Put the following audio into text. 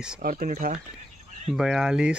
और तनी उठा। 42।